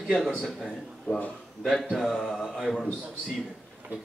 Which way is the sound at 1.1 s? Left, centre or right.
Left.